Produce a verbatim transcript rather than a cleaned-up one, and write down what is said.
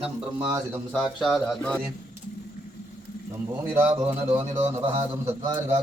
బ్రహ్మాసిదం సాక్షాదాత్మా భూమిరాభో నలో నిలో నభః సద్వారి.